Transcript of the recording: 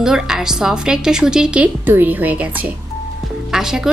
সুন্দর আর সফট একটা সুজির কেক তৈরি হয়ে গেছে। আশা